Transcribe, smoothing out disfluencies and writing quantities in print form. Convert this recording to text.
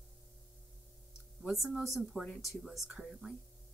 What's the most important to us currently?